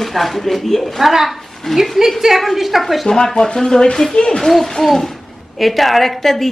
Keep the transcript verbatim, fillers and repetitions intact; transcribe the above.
কাকুরে দিয়ে। দাঁড়া, গিফট নিচ্ছে এখন, ডিস্টার্ব করিস। তোমার পছন্দ হয়েছে কি? খুব খুব। এটা আরেকটা।